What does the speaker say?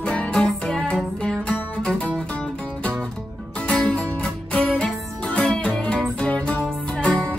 Caricias de amor. Eres flor, eres hermosa.